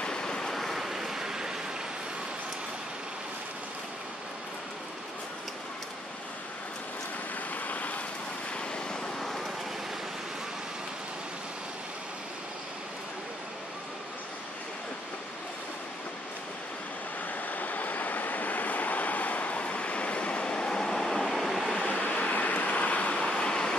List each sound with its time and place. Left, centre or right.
0.0 s waves: left
0.7 s vehicle: centre
7.5 s vehicle: left
8.5 s vehicle: left
9.2 s vehicle: centre
17.5 s waves: left; by 21.7 s centre
21.8 s a sound: left
23.3 s a sound: left